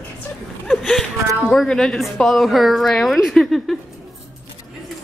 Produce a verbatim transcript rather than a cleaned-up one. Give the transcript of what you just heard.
We're gonna just follow her around.